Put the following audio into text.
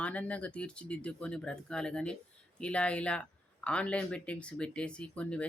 ఆనందంగా తీర్చిదిద్దుకొని బ్రతకాలి. కానీ ఇలా ఇలా ఆన్లైన్ బెట్టింగ్స్ పెట్టేసి కొన్ని.